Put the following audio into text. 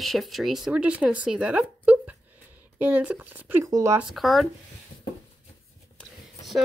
Shiftry, so we're just going to sleeve that up. Boop. And it's a pretty cool last card. So